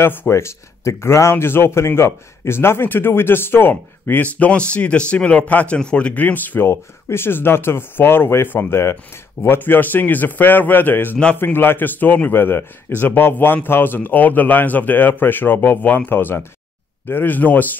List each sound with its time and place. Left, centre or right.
0.0 s a man's voice: left
0.3 s speech: left
1.3 s a man's voice: left
4.2 s a man's voice: left
6.7 s a man's voice: left